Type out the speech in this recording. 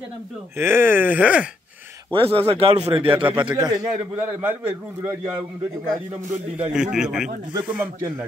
Hey, hey. We sasa girlfriend atapatikana.